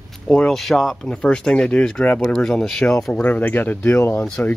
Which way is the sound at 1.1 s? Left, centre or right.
Centre.